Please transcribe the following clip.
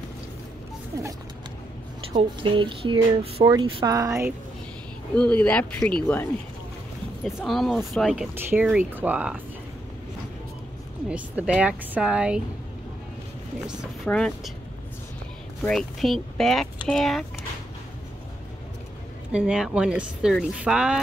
Tote bag here, 45. Ooh, look at that pretty one. It's almost like a terry cloth. There's the back side. There's the front. Bright pink backpack. And that one is 35.